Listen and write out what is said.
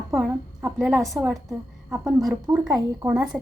आपल्याला असं वाटतं आपण भरपूर काही कोणासाठी.